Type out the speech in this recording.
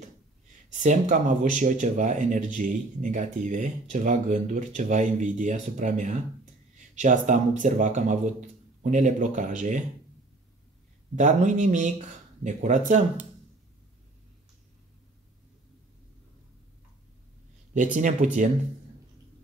Semn că am avut și eu ceva energii negative, ceva gânduri, ceva invidie asupra mea și asta am observat că am avut unele blocaje, dar nu-i nimic, ne curățăm. Le ținem puțin.